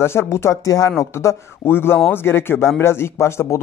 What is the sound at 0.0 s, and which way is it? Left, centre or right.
Speech, left.